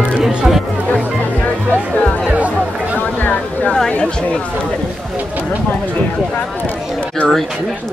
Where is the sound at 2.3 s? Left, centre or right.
Right.